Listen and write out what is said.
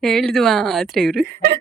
ಹೇಳಿದ್ದು ಮಾತ್ರ ಇವರು.